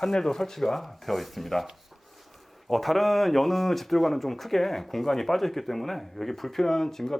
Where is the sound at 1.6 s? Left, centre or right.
Centre.